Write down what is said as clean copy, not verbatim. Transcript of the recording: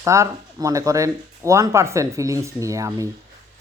তার মনে করেন 1% ফিলিংস নিয়ে আমি।